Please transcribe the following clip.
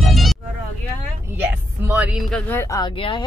घर आ गया है। यस, मौरीन का घर आ गया है।